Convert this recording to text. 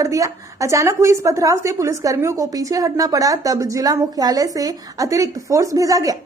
दिया। अचानक हुई इस पथराव से पुलिसकर्मियों को पीछे हटना पड़ा। तब जिला मुख्यालय से अतिरिक्त फोर्स भेजा गया।